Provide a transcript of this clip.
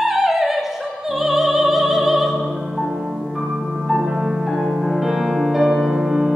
(no speech)